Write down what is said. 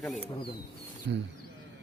হুম।